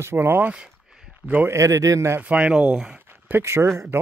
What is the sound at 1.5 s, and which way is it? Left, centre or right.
Speech, right.